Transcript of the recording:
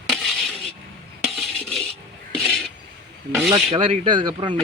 நல்லா கிளறிக்கிட்டு அதுக்கப்புறம்.